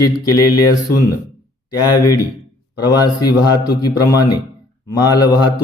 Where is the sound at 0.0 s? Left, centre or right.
Centre.